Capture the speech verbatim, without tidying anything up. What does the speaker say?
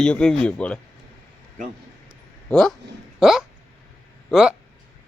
પીવ્યું પડે. હો હો હો.